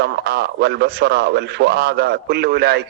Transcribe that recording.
വൽ ബസറ വൽ ഫുആദ കുല്ലു ഉലൈക.